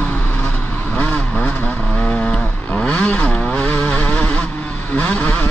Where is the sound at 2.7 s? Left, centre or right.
Left.